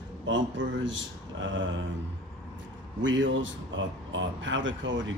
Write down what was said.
Bumpers, wheels are powder coated.